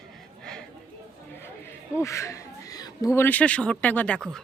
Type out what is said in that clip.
উফ, ভুবনেশ্বর শহরটা একবার দেখো।